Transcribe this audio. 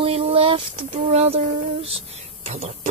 Left, brothers. Brother.